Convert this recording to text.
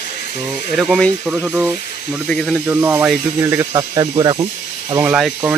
তো এরকমই ছোটো ছোটো নোটিফিকেশানের জন্য আমার ইউটিউব চ্যানেলটাকে সাবস্ক্রাইব করে রাখুন এবং লাইক, কমেন্ট।